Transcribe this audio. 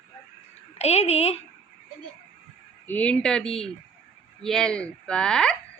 ఏది? ఏంటది? L for.